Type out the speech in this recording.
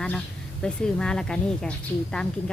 เนาะไปซื้อมาแล้วก็นี่ก็สิตามกิน